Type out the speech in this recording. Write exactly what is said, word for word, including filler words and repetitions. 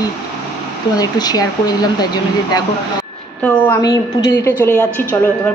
তোমাদের একটু শেয়ার করে দিলাম, তার জন্য যে দেখো। তো আমি পুজো দিতে চলে যাচ্ছি, চলো এবার।